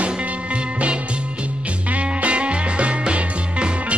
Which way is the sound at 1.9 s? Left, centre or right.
Right.